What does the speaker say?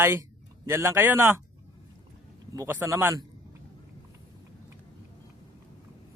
Diyan lang kayo, no? Bukas na naman.